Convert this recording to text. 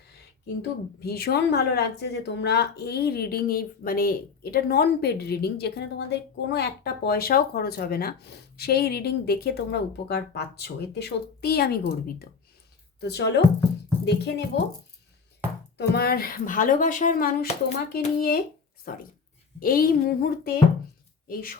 কিন্তু ভীষণ ভালো লাগছে যে তোমরা এই রিডিং, এই মানে এটা নন পেড রিডিং, যেখানে তোমাদের কোনো একটা পয়সাও খরচ হবে না, সেই রিডিং দেখে তোমরা উপকার পাচ্ছ, এতে সত্যিই আমি গর্বিত। তো চলো দেখে নেব তোমার ভালোবাসার মানুষ তোমাকে নিয়ে, সরি, এই মুহূর্তে এই।